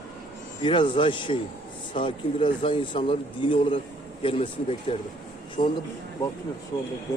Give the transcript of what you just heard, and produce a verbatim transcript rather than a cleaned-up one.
Biraz daha şey, sakin, biraz daha insanların dini olarak gelmesini beklerdim. Şu anda bakıyoruz, şu anda.